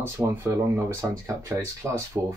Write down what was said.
1 furlong novice handicap chase, class 4.